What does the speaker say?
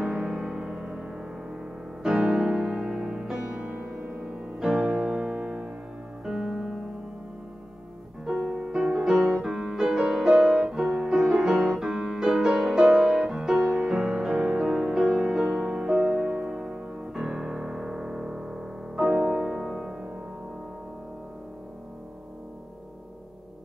(no speech)